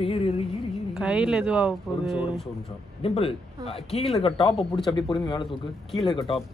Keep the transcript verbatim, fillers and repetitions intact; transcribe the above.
இரு இரு இரு இரு. கையில எதுவாக போகுது? ஒரு நிமிஷம், ஒரு நிமிஷம், ஒரு நிமிஷம். டிம்பிள், கீழ இருக்க டாப்பை பிடிச்சி அப்படியே பொறுமை மேல தூக்கு. கீழ இருக்க டாப்.